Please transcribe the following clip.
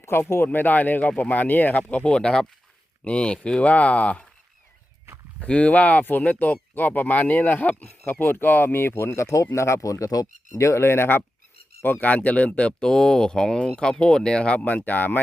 ข้าวโพดไม่ได้เลยก็ประมาณนี้ครับข้าวโพดนะครับ นี่คือว่าฝนไม่ตกก็ประมาณนี้นะครับข้าวโพดก็มีผลกระทบนะครับ ผลกระทบเยอะเลยนะครับ เพราะการเจริญเติบโตของข้าวโพดเนี่ยนะครับ มันจะไม่